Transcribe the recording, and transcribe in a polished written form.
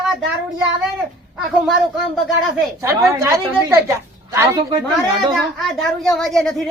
દારૂડિયા આવે ને આખું મારું કામ બગાડે છે. સરપંચ કારીગર થઈ જા. આ તો કોઈ મારે આ દારૂડિયા વાજે નથી.